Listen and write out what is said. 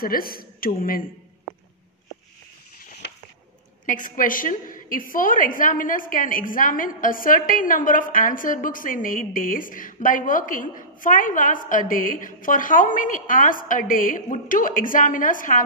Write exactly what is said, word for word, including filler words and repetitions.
Answer is two men. Next question. If four examiners can examine a certain number of answer books in eight days by working five hours a day, for how many hours a day would two examiners have